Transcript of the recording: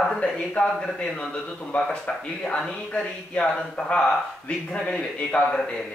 ಆದ್ರಿಂದ ಏಕಾಗ್ರತೆ ಅನ್ನುವಂಥದ್ದು ತುಂಬಾ ಕಷ್ಟ. ಇಲ್ಲಿ ಅನೇಕ ರೀತಿಯಾದಂತಹ ವಿಘ್ನಗಳಿವೆ ಏಕಾಗ್ರತೆಯಲ್ಲಿ.